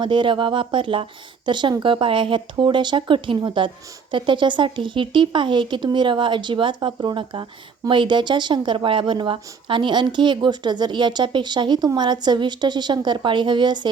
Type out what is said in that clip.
मध्ये रवा वापरला तर शंकरपाळ्या ह्या थोड्याशा कठीण होतात. तर त्याच्यासाठी ही टीप आहे की तुम्ही रवा अजिबात वापरू नका, मैद्याच्या शंकरपाळ्या बनवा. आणि आणखी एक गोष्ट, जर याच्यापेक्षाही तुम्हाला चविष्ट अशी शंकरपाळी हवी असेल.